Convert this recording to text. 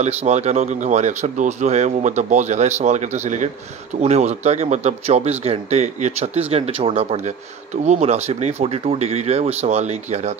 इस्तेमाल करना हो, क्योंकि हमारे अक्सर दोस्त जो हैं वो मतलब बहुत ज़्यादा इस्तेमाल करते हैं सिलिकेट, तो उन्हें हो सकता है कि मतलब 24 घंटे या 36 घंटे छोड़ना पड़ जाए, तो वो मुनासिब नहीं। 42 डिग्री जो है वो इस्तेमाल नहीं किया जाता।